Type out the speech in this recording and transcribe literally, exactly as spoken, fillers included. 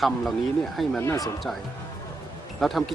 คำเหล่านี้เนี่ยให้มันน่าสนใจ เราทำกิ